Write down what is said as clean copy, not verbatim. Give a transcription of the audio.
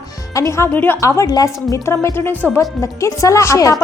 आणि हा व्हिडिओ आवडल्यास मित्रमैत्रिणींसोबत नक्कीच चला आता.